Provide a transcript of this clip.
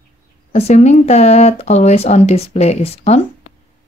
Assuming that always on display is on.